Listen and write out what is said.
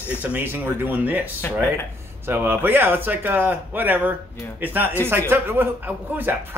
It's amazing we're doing this, right? So, but yeah, it's like whatever. Yeah. It's not. It's like who's that?